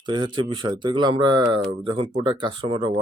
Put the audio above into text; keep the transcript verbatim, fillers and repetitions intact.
তো এই হচ্ছে বিষয়। তো এগুলো আমরা যখন প্রোডাক্ট কাস্টমাররা।